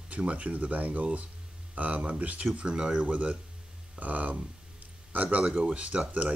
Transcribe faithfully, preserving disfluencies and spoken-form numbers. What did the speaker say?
Too much into the Bangles. Um, I'm just too familiar with it. Um, I'd rather go with stuff that I